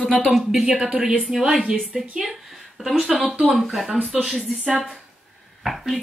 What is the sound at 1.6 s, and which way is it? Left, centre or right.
Speech, centre.